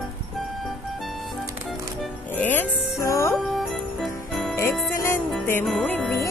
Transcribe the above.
Eso. Excelente, muy bien.